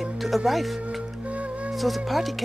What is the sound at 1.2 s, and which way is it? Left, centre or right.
Music, right.